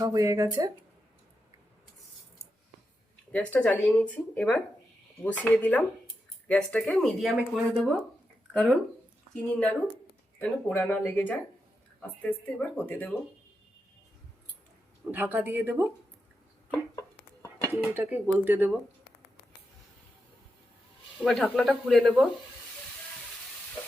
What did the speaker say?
হয়ে গেছে। গ্যাসটা জ্বালিয়ে নিয়েছি, এবার বসিয়ে দিলাম। গ্যাসটাকে মিডিয়ামে করে দেবো, কারণ চিনির নাড়ু যেন পোড়া না লেগে যায়। আস্তে আস্তে এবার হতে দেবো। ঢাকা দিয়ে দেবো, চিনিটাকে গলতে দেবো। এবার ঢাকনাটা খুলে নেব।